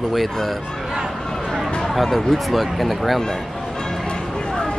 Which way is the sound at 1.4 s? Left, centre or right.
Centre.